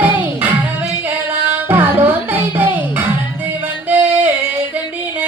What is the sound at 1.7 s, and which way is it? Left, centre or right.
Music, right.